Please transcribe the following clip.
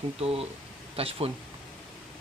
Untuk touch phone.